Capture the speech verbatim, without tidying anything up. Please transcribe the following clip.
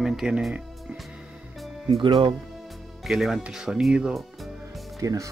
También tiene groove que levanta el sonido, tiene.